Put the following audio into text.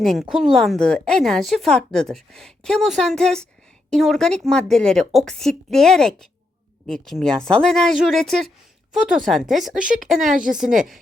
Kullandığı enerji farklıdır. Kemosentez inorganik maddeleri oksitleyerek bir kimyasal enerji üretir. Fotosentez ışık enerjisini